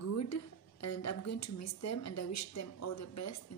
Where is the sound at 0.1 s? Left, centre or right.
Left.